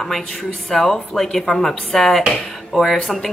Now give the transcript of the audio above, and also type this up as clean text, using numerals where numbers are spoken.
My true self, like if I'm upset or if something